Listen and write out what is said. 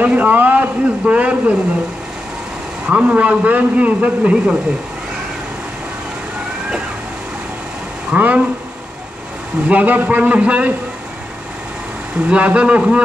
कि आज इस दौर के अंदर हम वालिदैन की इज़्ज़त नहीं करते। हम ज़्यादा पढ़ लिख जाएं, ज़्यादा नौकरियाँ।